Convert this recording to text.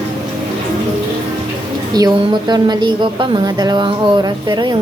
Yung motor maligo pa, mga 2 oras. Pero yung